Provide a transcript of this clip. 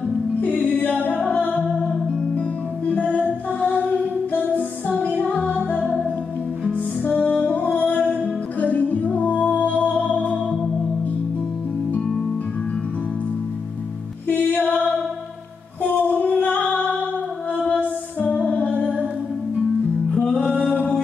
I ara, de tant en sa mirada, s'amor carinyós. Hi ha una besada. Avui.